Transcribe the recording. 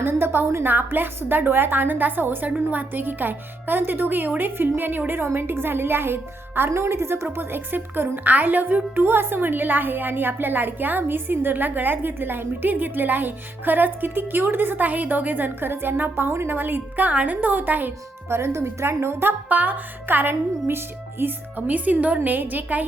आनंद पाहून ना आपल्या सुद्धा डोळ्यात आनंद असा ओसंडून वाहतोय की काय, कारण ते दोघे एवढे फिल्मी आणि एवढे रोमॅन्टिक झालेले आहेत. अर्णवने तिचं प्रपोज एक्सेप्ट करून "I love you too" असं म्हणलेलं आहे आणि आपल्या लाडक्या मिस इंदोरला गळ्यात घेतलेलं आहे, मिठीत घेतलेलं आहे. खरंच किती क्यूट दिसत आहे दोघे जण. खरंच यांना पाहून ना मला इतका आनंद होत आहे. परंतु मित्रांनो, धप्पा, कारण मिस इंदोरने जे काही